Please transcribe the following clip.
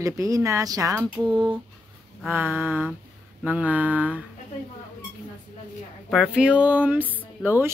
Pilipinas, shampoo, mga perfumes, lotion.